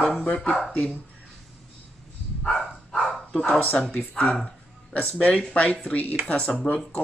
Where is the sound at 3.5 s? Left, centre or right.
Left.